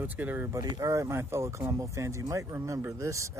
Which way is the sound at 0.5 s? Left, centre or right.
Right.